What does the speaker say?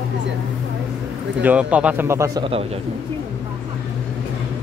谢谢。就883、884，到小心。